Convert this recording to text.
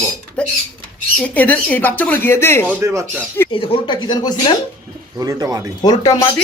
তা এদের এই বাচ্চাগুলো কি এদের? ওদের বাচ্চা। এই যে হলুদটা কি যেন কইছিলেন? হলুদটা মাদি। হলুদটা মাদি।